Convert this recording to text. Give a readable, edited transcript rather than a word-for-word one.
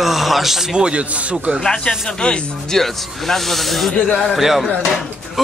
Аж сводит, сука. Пиздец. Прям.